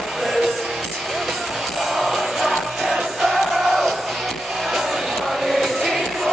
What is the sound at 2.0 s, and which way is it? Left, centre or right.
Music, centre.